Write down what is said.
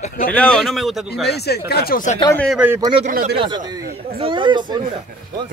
Pelado, no me gusta tu cara. Y me dice, Cacho, sacame y poné otro lateral. No es por una.